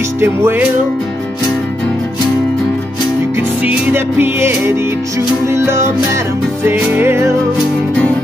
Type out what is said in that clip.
Them well. You could see that Pierre, he truly loved Mademoiselle.